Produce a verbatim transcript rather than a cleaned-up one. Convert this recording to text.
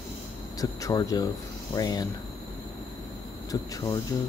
Took charge of, ran. Took charge of.